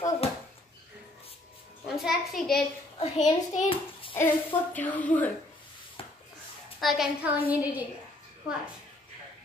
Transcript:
Over. Once I actually did a handstand and then flipped over. Like I'm telling you to do. Watch.